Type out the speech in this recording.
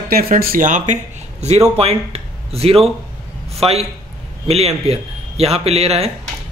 सकते हैं फ्रेंड्स यहाँ पे 0.05 मिली एम्पियर यहाँ पे ले रहा है।